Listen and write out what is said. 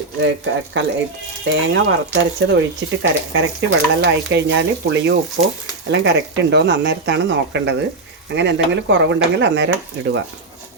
തേങ്ങ വറുത്തരച്ചത് ഒഴിച്ചിട്ട് കറക്റ്റ് വെള്ളമെല്ലാം ആയിക്കഴിഞ്ഞാൽ പുളിയോ ഉപ്പോ എല്ലാം കറക്റ്റ് ഉണ്ടോയെന്ന് അന്നേരത്താണ് നോക്കേണ്ടത്. അങ്ങനെ എന്തെങ്കിലും കുറവുണ്ടെങ്കിൽ അന്നേരം ഇടുക.